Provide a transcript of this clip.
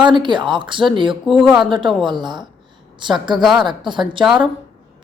Oxygen ఎక్కువగా అందటం వల్ల చక్కగా రక్త సంచారం.